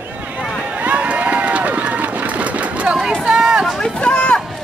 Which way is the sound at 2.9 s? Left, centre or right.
Centre.